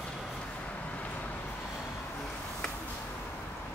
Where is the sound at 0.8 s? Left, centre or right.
Centre.